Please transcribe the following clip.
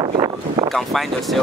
You can find yourself.